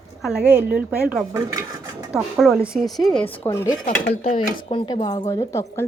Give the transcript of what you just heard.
అలాగే ఎల్లుల్లిపాయలు రబ్బలు తొక్కలు ఒలిసేసి వేసుకోండి. తొక్కలతో వేసుకుంటే బాగోదు, తొక్కలు.